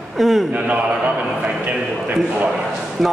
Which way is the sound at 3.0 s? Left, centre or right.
Centre.